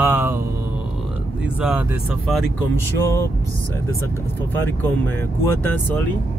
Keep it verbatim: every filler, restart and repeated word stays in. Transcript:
Wow, these are the Safaricom shops, uh, the Safaricom uh, quarters, sorry.